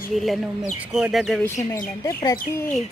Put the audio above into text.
వీళ్ళను మెచ్చుకోదగ్గ విషయం ఏంటంటే ప్రతి